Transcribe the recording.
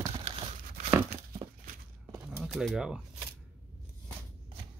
Olha que legal.